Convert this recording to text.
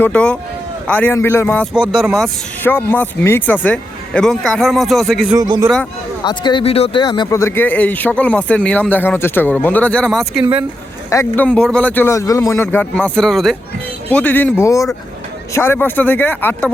ছোট আরিয়ান বিলের মাছ, পদ্মার মাছ, সব মাছ মিক্স আছে এবং কাঠার মাছও আছে কিছু। বন্ধুরা, আজকের এই ভিডিওতে আমি আপনাদেরকে এই সকল মাছের নিলাম দেখানোর চেষ্টা করব। বন্ধুরা, যারা মাছ কিনবেন একদম ভোরবেলা চলে আসবেন মৈনটঘাট মাছের আড়তে। প্রতিদিন ভোর 5:30 থেকে 8টা।